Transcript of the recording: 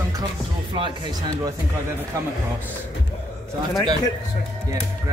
Uncomfortable flight case handle I think I've ever come across. So I have to go. Yeah, grab.